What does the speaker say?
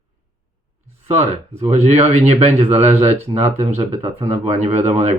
Sorry, złodziejowi nie będzie zależeć na tym, żeby ta cena była nie wiadomo jak.